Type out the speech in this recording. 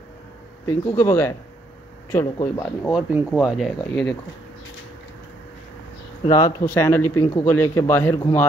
पिंकू के बगैर। चलो कोई बात नहीं, और पिंकू आ जाएगा। ये देखो, रात हुसैन अली पिंकू को लेके बाहर घुमा।